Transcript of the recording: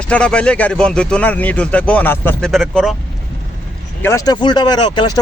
ক্লাসটা পাইলে গাড়ি বন্ধ হইতো না, নিট থাকবো। আস্তে আস্তে ব্রেক করো, ক্লাসটা ফুলটা বাইরাও, ক্লাসটা।